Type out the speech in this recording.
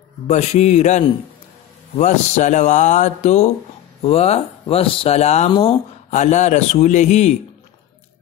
बशीरन वस्सलवातु वस्सलामु अला रसूलिही।